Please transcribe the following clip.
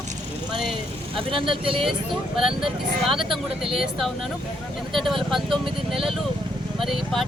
మరి అభినందనలు తెలియజేస్తూ వారందరికీ స్వాగతం కూడా తెలియజేస్తూ ఉన్నాను. ఎందుకంటే వాళ్ళు 19 నెలలు మరి పార్టీ.